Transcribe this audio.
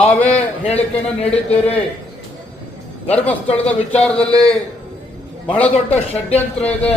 ತಾವೇ ಹೇಳಿಕೆಯನ್ನು ನೀಡಿದ್ದೀರಿ. ಧರ್ಮಸ್ಥಳದ ವಿಚಾರದಲ್ಲಿ ಬಹಳ ದೊಡ್ಡ ಷಡ್ಯಂತ್ರ ಇದೆ.